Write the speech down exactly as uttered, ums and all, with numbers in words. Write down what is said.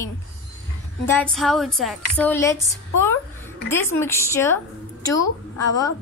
That's how it's at. So let's pour this mixture to our